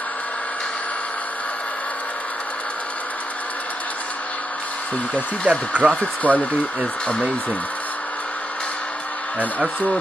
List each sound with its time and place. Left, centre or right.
5.5 s speech: right
5.9 s speech: left